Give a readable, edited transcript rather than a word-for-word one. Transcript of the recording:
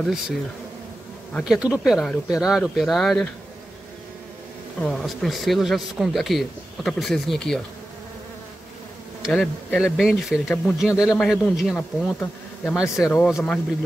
Desceram. Aqui é tudo operário, operário, operária. Ó, as princesas já se esconderam. Aqui, outra princesinha aqui, ó. Ela é bem diferente. A bundinha dela é mais redondinha na ponta. É mais cerosa, mais brilhosa.